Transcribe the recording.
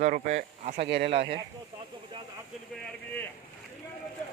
रुपये असा गेलेला आहे. 750, 800 रुपये.